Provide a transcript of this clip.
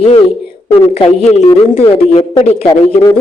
உன் கையில் இருந்து அது எப்படி கரைகிறது?